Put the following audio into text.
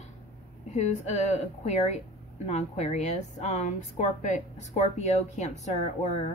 Who's a Aquarius, not Aquarius, Scorpio, Cancer, or